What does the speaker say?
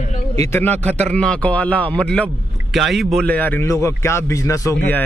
इतना खतरनाक वाला, मतलब क्या ही बोले यार, इन लोगों का क्या बिजनेस हो गया है।